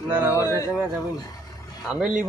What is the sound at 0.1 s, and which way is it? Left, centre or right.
Speech, right.